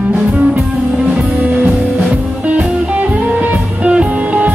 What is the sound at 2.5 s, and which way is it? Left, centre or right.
Music, right.